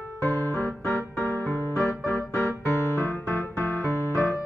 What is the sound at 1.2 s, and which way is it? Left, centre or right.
Music, left.